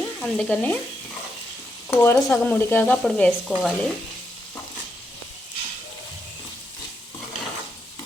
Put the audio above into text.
అందుకని కూర సగం ఉడికాక అప్పుడు వేసుకోవాలి.